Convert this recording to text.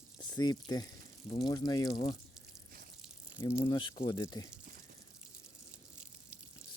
Сипте, бо можна йому нашкодити.